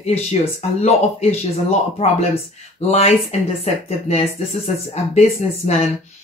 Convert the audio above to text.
Issues, a lot of issues, a lot of problems, lies and deceptiveness. This is a businessman.